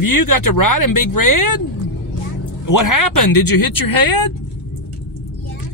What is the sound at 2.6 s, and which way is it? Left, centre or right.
Speech, left.